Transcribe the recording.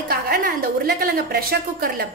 அதுக்காக நான் இந்த உருளைக்கிழங்கு ப்ரெஷர் குக்கரில்